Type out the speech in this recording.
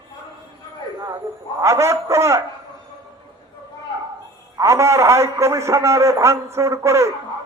আগরতলায় আমার হাই কমিশনারে ভাঙচুর করে।